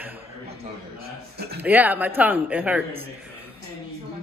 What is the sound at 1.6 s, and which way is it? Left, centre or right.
Speech, centre.